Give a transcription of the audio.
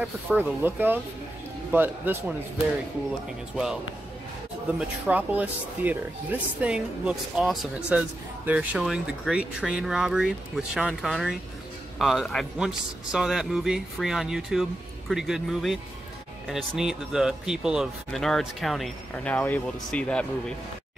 I prefer the look of, but this one is very cool looking as well. The Metropolis Theater. This thing looks awesome. It says they're showing The Great Train Robbery with Sean Connery. I once saw that movie, free on YouTube. Pretty good movie. And it's neat that the people of Menards County are now able to see that movie.